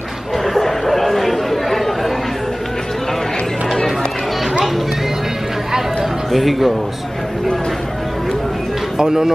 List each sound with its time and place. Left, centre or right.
0.4 s chatter: centre
6.3 s speech: centre
8.9 s speech: centre